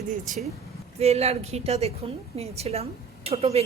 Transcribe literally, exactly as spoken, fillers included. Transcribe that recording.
দিয়েছি। তেল আর ঘিটা দেখুন নিয়েছিলাম ছোটো।